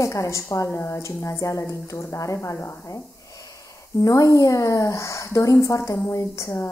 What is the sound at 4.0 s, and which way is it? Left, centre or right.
A woman's voice, left.